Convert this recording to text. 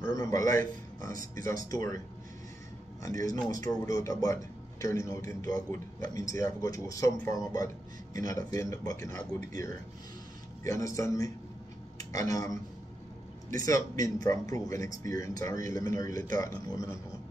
Remember, life is a story, and there is no story without a bad turning out into a good. That means you have to go through some form of bad in order to end up back in a good area. You understand me? And this has been from proven experience, and really, I not really talk nothing I don't know.